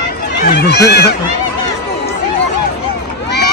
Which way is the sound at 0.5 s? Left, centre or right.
Left.